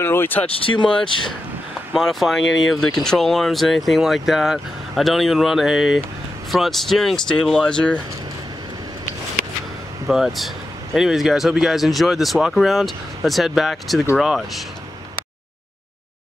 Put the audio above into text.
Haven't really touched too much, modifying any of the control arms or anything like that. I don't even run a front steering stabilizer. But anyways, guys, hope you guys enjoyed this walk around. Let's head back to the garage.